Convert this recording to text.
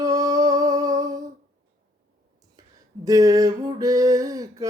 దేవుడే.